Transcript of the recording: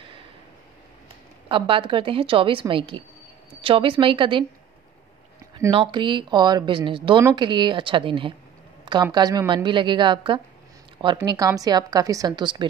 अब बात करते हैं 24 मई की। 24 मई का दिन नौकरी और बिजनेस दोनों के लिए अच्छा दिन है। कामकाज में मन भी लगेगा आपका और अपने काम से आप काफ़ी संतुष्ट भी।